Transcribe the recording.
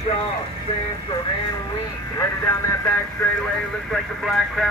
Shaw, Stansel, and Wheat headed down that back straightaway. Looks like the black crowd.